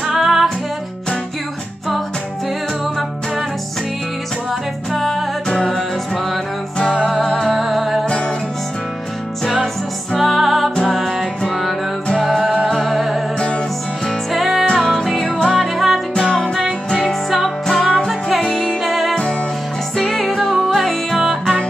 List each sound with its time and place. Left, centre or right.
0.0 s music: centre
4.9 s music: centre
5.5 s music: centre
6.8 s music: centre
7.4 s music: centre
10.1 s music: centre
10.8 s music: centre
12.2 s music: centre
14.3 s music: centre
14.7 s music: centre
15.2 s music: centre
15.5 s music: centre
18.9 s music: centre